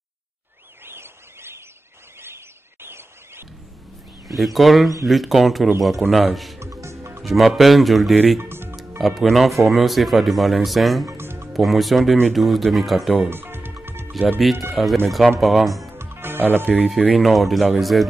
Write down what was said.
L'école lutte contre le braconnage. Je m'appelle Njolderic, apprenant formé au CFA de Malinsin, promotion 2012-2014. J'habite avec mes grands-parents à la périphérie nord de la réserve.